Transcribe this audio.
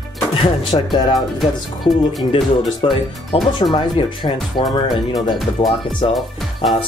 Check that out. It's got this cool looking digital display. Almost reminds me of Transformer and, you know, that the block itself.